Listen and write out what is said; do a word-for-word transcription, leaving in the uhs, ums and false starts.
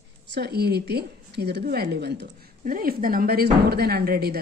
So ಈ ರೀತಿ ಇದ್ರದ್ದು ವ್ಯಾಲ್ಯೂ ಬಂತು. ಅಂದರೆ if the number is more than hundred ಇದ್ದಾಗ.